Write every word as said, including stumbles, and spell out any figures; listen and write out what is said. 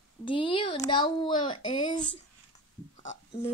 Do you know who it is? Uh,